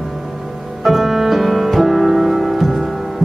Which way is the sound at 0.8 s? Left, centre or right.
Centre.